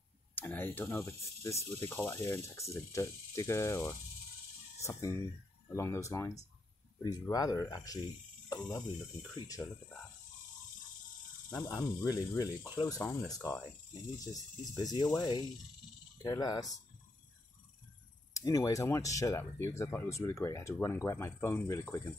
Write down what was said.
And I don't know if it's this what they call out here in Texas, a dirt digger or something along those lines. But he's rather actually a lovely looking creature. Look at that. I'm really, really close on this guy. And he's busy away. Care less. Anyways, I wanted to share that with you because I thought it was really great. I had to run and grab my phone really quick and